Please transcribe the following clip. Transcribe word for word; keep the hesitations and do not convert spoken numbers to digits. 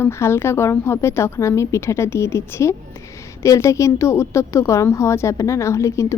হালকা গরম হবে তখন আমি পিঠাটা দিয়ে দিচ্ছি। তেলটা কিন্তু উত্তপ্ত গরম হওয়া যাবে না, না হলে কিন্তু।